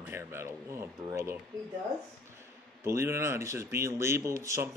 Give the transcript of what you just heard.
hair metal. Oh, brother. He does? Believe it or not, he says being labeled something.